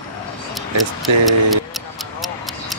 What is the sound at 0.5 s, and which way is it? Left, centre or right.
Speech, centre.